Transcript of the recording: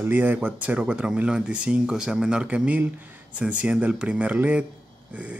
Salida de 0 a 4095 sea menor que 1000, se enciende el primer LED.